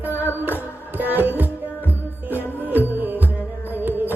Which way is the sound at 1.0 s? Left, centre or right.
Right.